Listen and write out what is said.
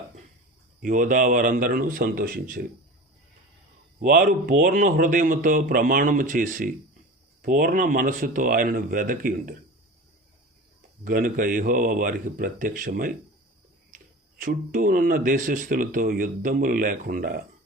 యూదా వారందరూ సంతోషించిరి. వారు పూర్ణ హృదయముతో ప్రమాణము చేసి పూర్ణ మనస్సుతో ఆయనను వెదకి ఉండిరి. గనుక యెహోవా వారికి ప్రత్యక్షమై చుట్టూనున్న దేశస్థులతో యుద్ధములు లేకుండా.